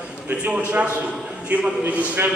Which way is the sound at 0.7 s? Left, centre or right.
Right.